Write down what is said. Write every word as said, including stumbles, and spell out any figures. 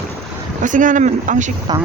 Kasi nga naman, ang Shiktang,